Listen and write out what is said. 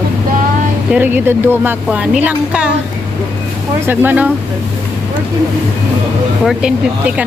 Pero yung duma ko, nilangka. Sagmano? 1450 ka.